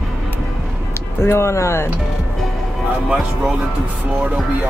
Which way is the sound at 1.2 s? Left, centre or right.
Left.